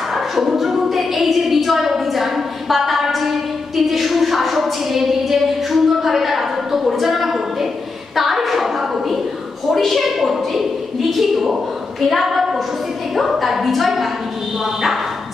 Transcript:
সমুদ্রগুপ্তের এই যে বিজয় অভিযান বা তার যে তিনি যে সুশাসক ছিলেন, তিনি যে সুন্দরভাবে তার রাজত্ব পরিচালনা করতেন, তারই সভাকবি হরিষেণ কর্তৃক লিখিত এলাহাবাদ প্রশস্তি থেকেও তার বিজয় কাহিনী কিন্তু আমরা।